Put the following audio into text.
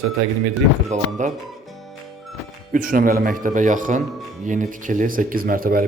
Sizə təqdim edirik Xırdalanda 3 nömrəli məktəbə yaxın yeni tikili 8 mərtəbəli.